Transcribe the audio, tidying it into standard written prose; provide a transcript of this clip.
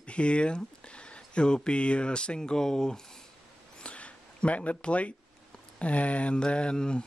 Here it will be a single magnet plate, and then